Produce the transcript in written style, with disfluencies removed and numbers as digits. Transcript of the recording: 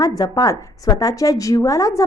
जपाल, स्वतःच्या जीवाला.